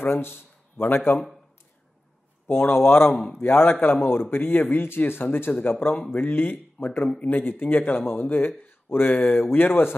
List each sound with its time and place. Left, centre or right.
0.0 s speech: left
2.4 s speech: left
7.2 s speech: left